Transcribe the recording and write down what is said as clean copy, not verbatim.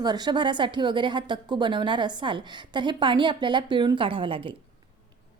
वर्षभरासाठी वगैरे हा तक्कू बनवणार असाल तर हे पाणी आपल्याला पिळून काढावं लागेल.